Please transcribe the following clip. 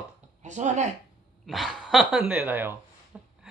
遊ばない。なんでだよ。